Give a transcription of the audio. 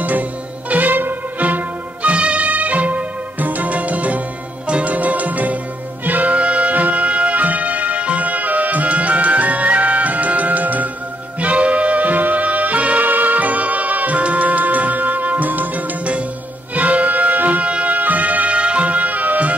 (no speech)